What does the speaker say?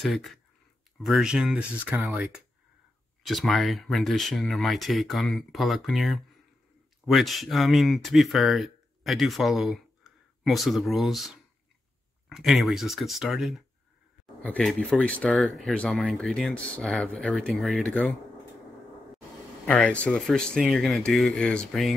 Version. This is kind of like just my rendition or my take on Palak Paneer, which, I mean, to be fair, I do follow most of the rules. Anyways, let's get started. Okay, before we start, here's all my ingredients. I have everything ready to go. Alright, so the first thing you're gonna do is bring